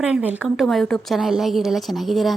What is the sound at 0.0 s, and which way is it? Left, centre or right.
A woman's voice, centre.